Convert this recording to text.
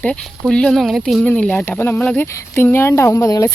പുല്ലൊന്നും അങ്ങനെ തിന്നുന്നില്ല കേട്ടോ. അപ്പോൾ നമ്മളത് തിന്നാണ്ടാവുമ്പോൾ അതുങ്ങളെ.